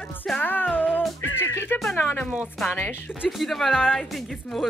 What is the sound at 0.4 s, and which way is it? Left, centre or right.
Music, left.